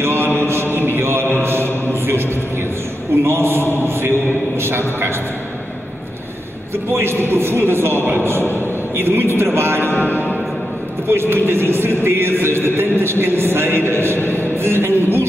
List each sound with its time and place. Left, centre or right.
0.0 s mantra: right
3.3 s a sound: right
3.8 s chant: right
4.6 s a sound: right
6.7 s music: right
9.4 s speech: right
10.0 s music: left
11.1 s music: right
14.3 s speech: right